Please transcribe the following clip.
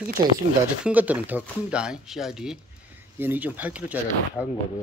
크기 차이 있습니다. 큰 것들은 더 큽니다. 씨알이. 얘는 2.8kg짜리가 작은 거고요.